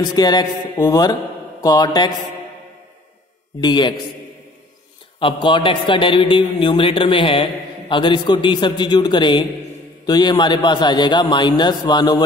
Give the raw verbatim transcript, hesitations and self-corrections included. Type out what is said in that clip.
Square x over cot x dx। अब cot x का derivative numerator में है, अगर इसको t substitute करें तो ये हमारे पास आ जाएगा minus one over.